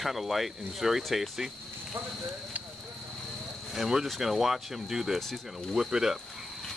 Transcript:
Kind of light and very tasty. And we're just going to watch him do this. He's going to whip it up.